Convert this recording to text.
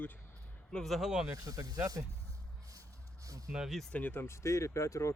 Ну, взагалом, якщо так взяти, от на відстані там 4-5 років.